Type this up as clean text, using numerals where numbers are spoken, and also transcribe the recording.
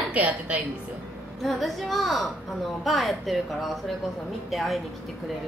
なんかやってたいんですよ。私はバーやってるから、それこそ見て会いに来てくれる。